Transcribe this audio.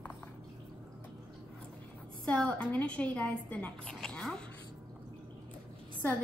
So I'm gonna show you guys the next one now. So